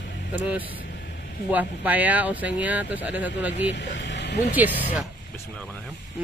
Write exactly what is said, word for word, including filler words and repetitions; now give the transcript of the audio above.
Terus buah pepaya osengnya, terus ada satu lagi buncis. Ya. Bismillahirrahmanirrahim.